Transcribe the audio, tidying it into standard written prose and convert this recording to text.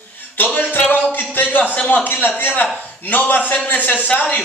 Todo el trabajo que usted y yo hacemos aquí en la tierra no va a ser necesario.